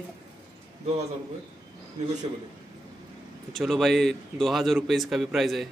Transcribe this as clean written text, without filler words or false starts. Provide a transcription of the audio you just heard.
2000 रुपये, निगोशिएबल है। तो चलो भाई, 2000 रुपये इसका भी प्राइस है।